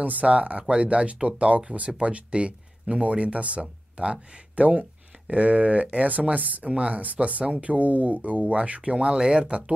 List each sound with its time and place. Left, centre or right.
0.0 s speech: right
0.3 s speech: right
5.3 s speech: right
6.0 s speech: right
6.7 s speech: right
7.0 s speech: right
9.0 s speech: right